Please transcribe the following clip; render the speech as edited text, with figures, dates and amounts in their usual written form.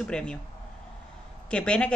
Premio. Qué pena que